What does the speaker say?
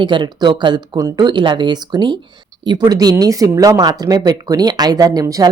గరిటతో కదుపుకుంటూ ఇలా వేసుకుని ఇప్పుడు దీన్ని సిమ్లో మాత్రమే పెట్టుకుని 5-6 నిమిషాల.